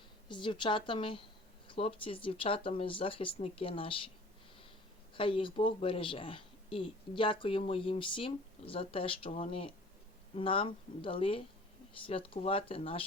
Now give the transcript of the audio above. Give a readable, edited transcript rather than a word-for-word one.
З дівчатами, хлопці з дівчатами, захисники наші. Хай їх Бог береже. І дякуємо їм всім за те, що вони нам дали святкувати наше.